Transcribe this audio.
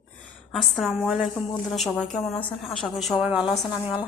আসসালামু আলাইকুম বন্ধুরা, সবাই কেমন আছেন? আশা করি সবাই ভালো আছেন। আমি।